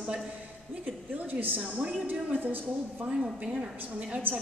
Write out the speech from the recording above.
But we could build you some. What are you doing with those old vinyl banners on the outside?